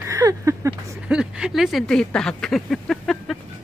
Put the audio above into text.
Listen to tack.